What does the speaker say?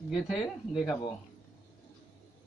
গেঁথে দেখাবো।